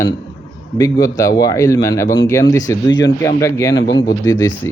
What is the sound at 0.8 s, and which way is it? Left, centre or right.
A man's voice, centre.